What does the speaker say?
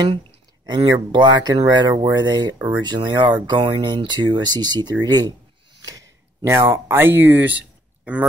And your black and red are where they originally are, going into a CC3D. Now, I use